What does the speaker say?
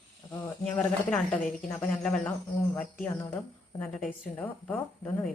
അപ്പോൾ ഞാൻ വിറകടുപ്പിലാണ് കേട്ടോ വേവിക്കുന്നത്. അപ്പോൾ നല്ല വെള്ളം വറ്റി വന്നോളും. അപ്പോൾ നല്ല ടേസ്റ്റ് ഉണ്ടാവും. അപ്പോൾ ഇതൊന്ന്.